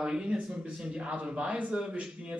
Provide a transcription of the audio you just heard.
Variieren jetzt so ein bisschen die Art und Weise. Wir spielen jetzt